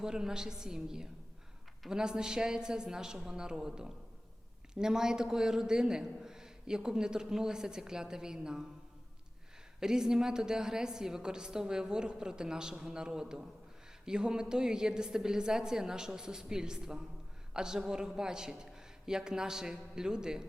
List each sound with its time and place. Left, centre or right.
0.0 s a man's voice: centre
9.8 s a man's voice: centre